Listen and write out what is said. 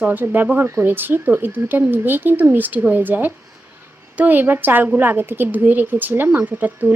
Sauce ব্যবহার করেছি। তো এই দুইটা মিলিয়েই কিন্তু মিষ্টি হয়ে যায়। তো এবার চালগুলো আগে থেকে ধুয়ে রেখেছিলাম, মাংসটা তুলে।